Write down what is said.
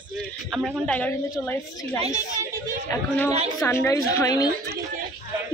আমরা এখন টাইগার হিলে চলে এসেছি গাইস, এখনো সানরাইজ হয়নি।